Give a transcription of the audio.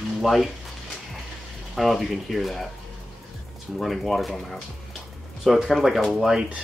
Light, I don't know if you can hear that. Some running water going in the house. So it's kind of like a light.